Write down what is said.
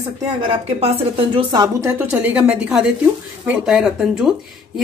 सकते हैं। अगर आपके पास रतनजोत साबुत है तो चलेगा, मैं दिखा देती हूँ। होता है रतनजोत, ये।